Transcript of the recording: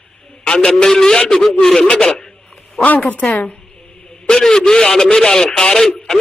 Candhamaylayaal bay ku guureen, ma garat? Waan kartee. Dad iyo dunyada candhamaylaa la saaray.